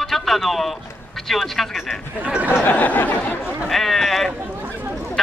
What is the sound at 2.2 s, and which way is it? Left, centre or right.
Speech, right.